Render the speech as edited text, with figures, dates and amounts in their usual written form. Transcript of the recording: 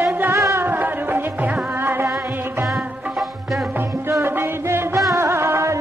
दिलदार उन्हें प्यार आएगा, कभी तो दिलदार।